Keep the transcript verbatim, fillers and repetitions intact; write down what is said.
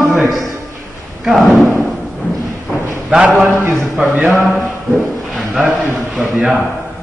Next. Come. That one is Fabiano, and that is Fabiano.